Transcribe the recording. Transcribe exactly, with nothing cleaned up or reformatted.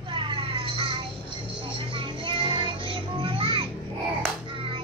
Ayo pestanya dimulai.